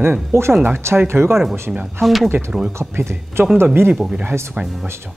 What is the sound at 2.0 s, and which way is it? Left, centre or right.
Speech, centre.